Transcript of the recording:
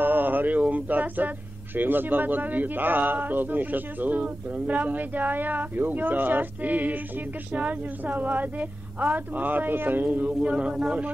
हरि ओम तत्सत्। श्रीमद्भगवद्गीता स्वोपनिषत्सु ब्रह्मविद्याया योगशास्त्रे श्रीकृष्णार्जुन संवादे आत्मसंयोगो नाम।